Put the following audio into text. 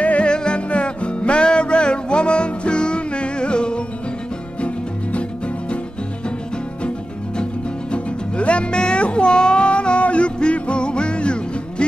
And the married woman to kneel. Let me warn all you people when you